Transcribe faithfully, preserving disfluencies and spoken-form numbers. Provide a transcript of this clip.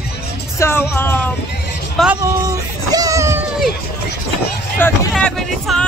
So, um, Bubbles, yay! So if you have any time.